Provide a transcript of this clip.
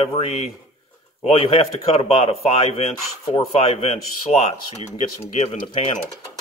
Well, you have to cut about a 5-inch, 4 or 5 inch slot so you can get some give in the panel.